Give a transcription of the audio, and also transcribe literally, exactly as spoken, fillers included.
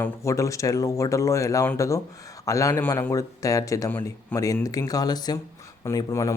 Hotel స్టైల్లో, హోటల్లో ఎలా ఉంటుందో అలానే మనం కూడా తయారు చేద్దామండి. మరి ఎందుకు ఇంకా ఆలస్యం, మనం ఇప్పుడు మనం.